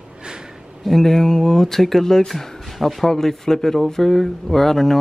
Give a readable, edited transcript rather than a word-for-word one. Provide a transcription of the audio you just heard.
And then we'll take a look. I'll probably flip it over, or I don't know.